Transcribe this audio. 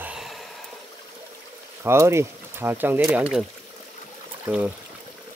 가을이 살짝 내려앉은 그.